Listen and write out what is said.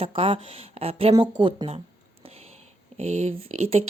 така прямокутна. І такі.